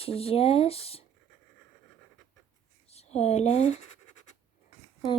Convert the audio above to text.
Geçeceğiz. Şöyle.